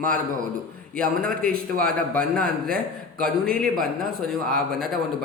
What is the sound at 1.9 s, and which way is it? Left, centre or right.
Speech, centre.